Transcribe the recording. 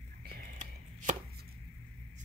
Okay.